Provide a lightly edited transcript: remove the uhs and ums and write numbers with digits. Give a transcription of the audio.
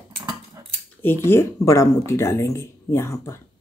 एक ये बड़ा मोती डालेंगे यहाँ पर।